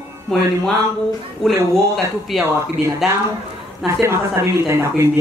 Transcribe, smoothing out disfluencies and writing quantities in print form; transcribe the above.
Moyoni mwangu ule uoga tu pia wa kibinadamu, nasema sasa mimi nitaenda kuimbia.